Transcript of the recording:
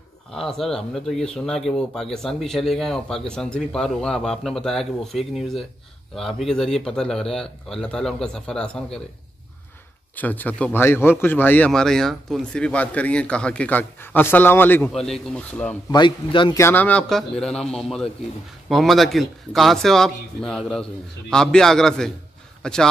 हाँ सर, हमने तो ये सुना कि वो पाकिस्तान भी चले गए और पाकिस्तान से भी पार होगा। अब आपने बताया कि वो फेक न्यूज़ है, तो आप ही के ज़रिए पता लग रहा है। अल्लाह ताला उनका सफ़र आसान करे। अच्छा, तो भाई और कुछ भाई है हमारे यहाँ, तो उनसे भी बात करिए कहाँ के कहाँ। अस्सलाम वालेकुम। वालेकुम अस्सलाम। भाई जान, क्या नाम है आपका? मेरा नाम मोहम्मद अकील। मोहम्मद अकील, कहाँ से हो आप? मैं आगरा से हूँ। आप भी आगरा से। अच्छा।